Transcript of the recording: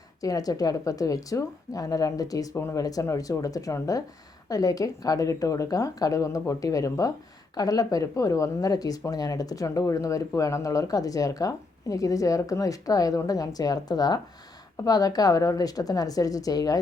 ചീനച്ചട്ടി അടുപ്പത്ത് വെച്ചു. ഞാൻ 2 ടീസ്പൂൺ വെളിച്ചെണ്ണ ഒഴിച്ച് കൊടുത്തിട്ടുണ്ട്. അതിലേക്ക് കടുകിട്ട് കൊടുക്കുക. കടുകൊന്ന് പൊട്ടി വരുമ്പോൾ കടലപ്പരിപ്പ് ഒരു 1.5 ടീസ്പൂൺ ഞാൻ എടുത്തിട്ടുണ്ട്. ഉഴുന്ന് പരിപ്പ് വേണമെന്നുള്ളവർക്ക് അത് ചേർക്കാം. എനിക്കിത് ചേർക്കുന്നത് ഇഷ്ടമായതുകൊണ്ട് ഞാൻ ചേർത്തതാണ്. അപ്പോൾ അതൊക്കെ അവരവരുടെ ഇഷ്ടത്തിനനുസരിച്ച് ചെയ്യുക.